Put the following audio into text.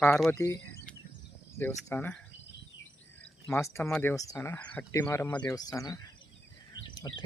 ಪಾರ್ವತಿ ದೇವಸ್ಥಾನ, ಮಾಸ್ತಮ್ಮ ದೇವಸ್ಥಾನ, ಹಟ್ಟಿಮಾರಮ್ಮ ದೇವಸ್ಥಾನ ಮತ್ತು.